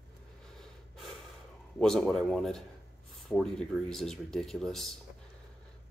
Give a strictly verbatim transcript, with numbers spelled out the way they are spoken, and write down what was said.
Wasn't what I wanted. forty degrees is ridiculous.